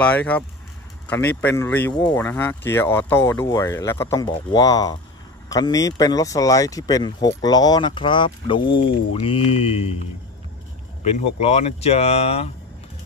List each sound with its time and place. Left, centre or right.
0.0 s speech: centre; by 9.9 s left
11.1 s speech: left